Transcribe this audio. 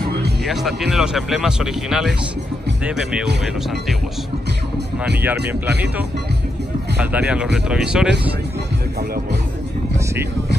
Y hasta tiene los emblemas originales de BMW, los antiguos. Manillar bien planito. Faltarían los retrovisores. El cableado por Sí.